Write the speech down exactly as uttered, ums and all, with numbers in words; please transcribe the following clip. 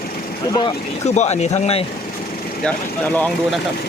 คือบ่คือบ่อันนี้ทางใน เดี๋ยวจะลองดูนะครับ